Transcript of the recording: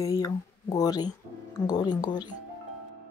Hiyo ngori ngori ngori.